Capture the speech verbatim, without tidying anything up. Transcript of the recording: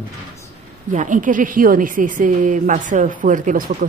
Ya, ¿en qué regiones es eh, más fuerte los focos?